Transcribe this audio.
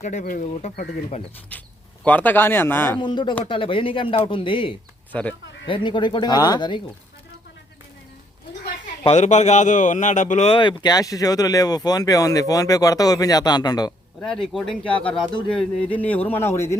ఇక్కడే ఫట్ చింపాలి. కొడత కానీ అన్న. ముందు కొట్టాలి భయ్య, నీకేం డౌట్ ఉంది? సరే. రేపు నీకు రికార్డింగ్ ఆ? లేదా నీకు? 10 రూపాయలు కాదు, ఉన్న డబ్బులు ఇప్పుడు క్యాష్ చేతులు లేవు, ఫోన్ పే ఉంది, ఫోన్ పే కొడతా ఓపెన్ చేస్తా అంటుండు. అరే రికార్డింగ్ క్యా కర్ రहा తూ? ఇది నీ ఊరు మన ఊరు ఇది.